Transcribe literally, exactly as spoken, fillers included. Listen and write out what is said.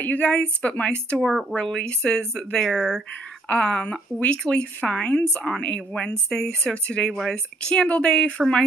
You guys, but my store releases their um, weekly finds on a Wednesday. So today was candle day for my